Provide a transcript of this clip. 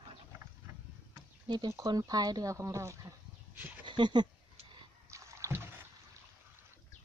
นี่เป็นคนพายเรือของเราค่ะ